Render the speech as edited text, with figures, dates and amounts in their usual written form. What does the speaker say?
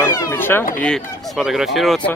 мяча и сфотографироваться.